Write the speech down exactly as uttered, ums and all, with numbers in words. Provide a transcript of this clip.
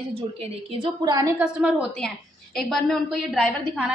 से जुड़ के देखिए। जो पुराने कस्टमर होते हैं, एक बार मैं उनको ये ड्राइवर दिखाना।